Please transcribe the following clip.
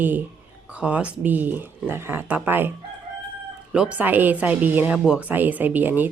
Cos b นะคะ ต่อไป ลบ sin a sin b นะคะ บวก sin a sin b อันนี้